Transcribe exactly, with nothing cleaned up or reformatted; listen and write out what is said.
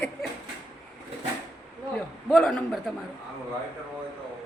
લ્યો, બોલો નંબર તમારો. આનું લાઇટર હોય તો.